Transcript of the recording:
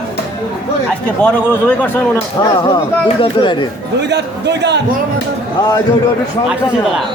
আজকে বড় গরু জবাই করছেন মনে হয়। হ্যাঁ হ্যাঁ, দুই দাঁতের আরে। দুই দাঁত, দুই দাঁত। হ্যাঁ, ওইটা। আসতেছি দাদা।